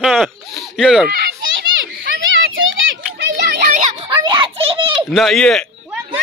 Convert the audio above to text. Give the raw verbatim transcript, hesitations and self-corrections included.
You guys are Are we on T V? Hey, yo, yo, yo! Are we on T V? Not yet.